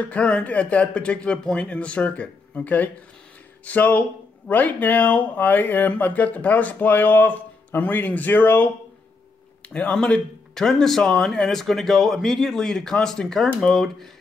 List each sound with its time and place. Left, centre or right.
0.0 s speech: centre
9.7 s speech: centre